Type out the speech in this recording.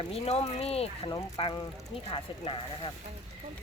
มีนมมีขนมปังมีผ้าเช็ดหน้านะคะ